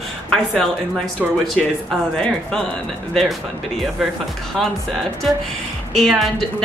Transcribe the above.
I sell in my store, which is a very fun video, very fun concept. And